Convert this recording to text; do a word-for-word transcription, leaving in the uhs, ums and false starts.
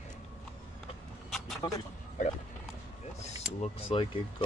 This looks like it.